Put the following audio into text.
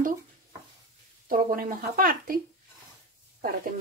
Esto lo ponemos aparte para terminar.